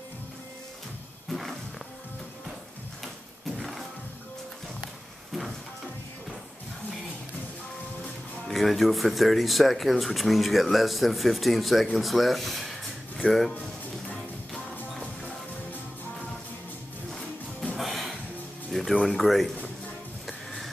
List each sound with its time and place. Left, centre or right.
3.5 s music: centre
8.5 s speech: centre
17.7 s music: centre
18.9 s speech: centre
20.2 s music: centre